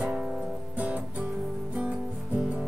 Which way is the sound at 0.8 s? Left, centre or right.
Right.